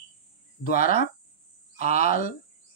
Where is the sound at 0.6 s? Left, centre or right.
Centre.